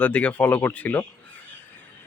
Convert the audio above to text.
দিকে ফলো করছিল।